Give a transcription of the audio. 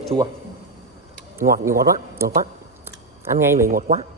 Chua. Ngọt, ngọt quá, ngọt quá. Ăn ngay về ngọt quá.